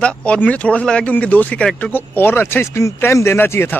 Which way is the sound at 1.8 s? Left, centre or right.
Left.